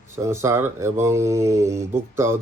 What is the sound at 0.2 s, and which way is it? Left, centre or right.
Speech, centre.